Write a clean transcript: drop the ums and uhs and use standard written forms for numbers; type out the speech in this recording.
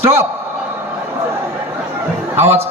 Stop. আওয়াজ।